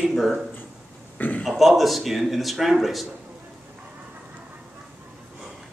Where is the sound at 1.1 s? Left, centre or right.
Left.